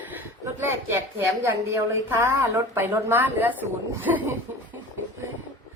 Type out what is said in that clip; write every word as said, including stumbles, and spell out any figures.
ลดแลกแจกแถมอย่างเดียวเลยค่ะลดไปลดมาเหลือศูนย์